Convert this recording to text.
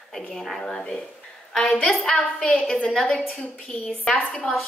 Again, I love it. All right, this outfit is another two-piece basketball